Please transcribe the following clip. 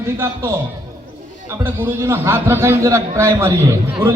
નથી કાપતો. આપણે ગુરુજીનો હાથ રખાઈને જરાક ટ્રાય મારીએ. ગુરુ.